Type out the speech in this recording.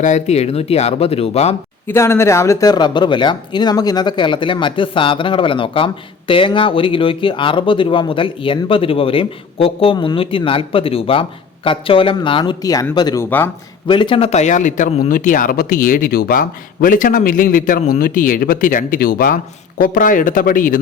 760 രൂപ. ഇതാണ് ഇന്ന് രാവിലത്തെ റബ്ബർ വില. ഇനി നമുക്ക് ഇന്നത്തെ കേരളത്തിലെ മറ്റ് സാധനങ്ങളുടെ വില നോക്കാം. തേങ്ങ ഒരു കിലോയ്ക്ക് 60 രൂപ മുതൽ 80 രൂപ വരെയും, കൊക്കോ 340 രൂപ, കച്ചോലം 450 രൂപ, വെളിച്ചെണ്ണ തയ്യാർ ലിറ്റർ 367 രൂപ, വെളിച്ചെണ്ണ മില്ലിംഗ് ലിറ്റർ 372 രൂപ, കൊപ്ര എടുത്തപടി.